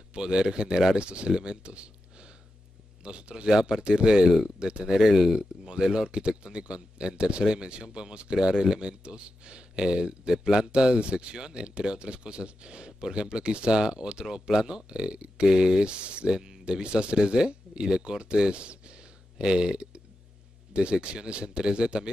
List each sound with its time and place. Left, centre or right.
0.1 s speech: right
15.4 s speech: centre